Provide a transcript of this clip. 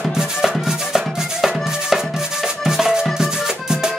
(no speech)